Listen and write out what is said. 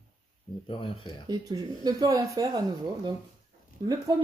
Ne peut rien faire. Et toujours, ne peut rien faire à nouveau. Donc, le premier.